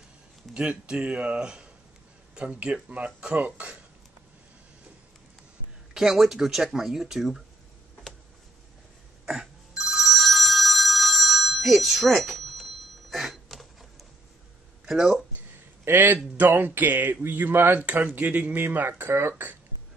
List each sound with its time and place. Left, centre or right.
0.6 s speech: centre
5.9 s speech: centre
9.2 s telephone bell ringing: centre
14.9 s a sound: centre
15.8 s a man's voice: right
17.9 s speech: right
18.9 s speech: right